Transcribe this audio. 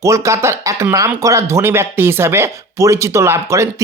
কলকাতার এক নামকরা ধনী ব্যক্তি হিসাবে পরিচিত লাভ করেন।